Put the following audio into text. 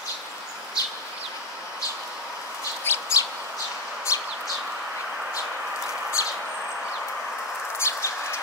(no speech)